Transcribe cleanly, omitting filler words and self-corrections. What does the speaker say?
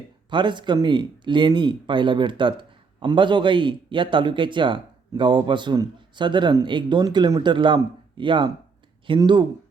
फारच कमी लेणी पाहायला भेटतात. अंबाजोगाई या तालुक्याच्या गावापासून साधारण 1-2 किलोमीटर लांब या हिंदू.